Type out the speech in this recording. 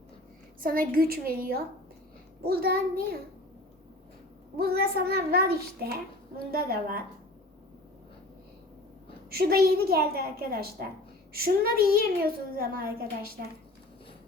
Sana güç veriyor. Burada ne ya? Burada sana var işte. Bunda da var. Şu da yeni geldi arkadaşlar. Şunları yiyemiyorsunuz ama arkadaşlar.